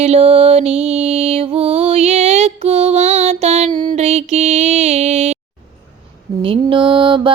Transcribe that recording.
నీవు ఎక్కువ తండ్రికి. నిన్ను.